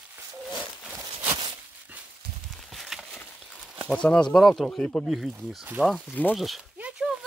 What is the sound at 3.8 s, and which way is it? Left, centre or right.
Speech, centre.